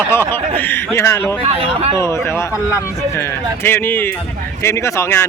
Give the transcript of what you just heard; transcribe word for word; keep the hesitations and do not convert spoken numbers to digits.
นี่ห้าโลโอ้แต่ว่า ฟันลัน เออเทพนี่เทพนี่ก็สองงาน